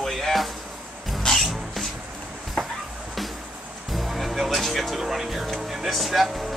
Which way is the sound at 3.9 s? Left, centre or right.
Centre.